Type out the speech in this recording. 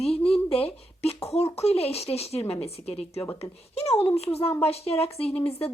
Zihninde bir korkuyla eşleştirmemesi gerekiyor bakın. Yine olumsuzdan başlayarak zihnimizde.